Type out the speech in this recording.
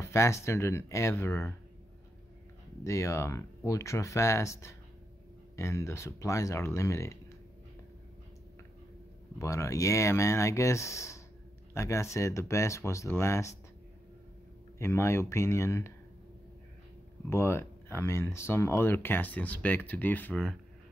Faster than ever. The ultra fast, and the supplies are limited. But yeah, man, I guess, like I said, the best was the last, in my opinion. But I mean, some other castings beg to differ.